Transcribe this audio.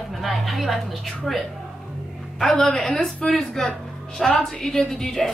The night? How you liking this trip? I love it, and this food is good. Shout out to EJ the DJ.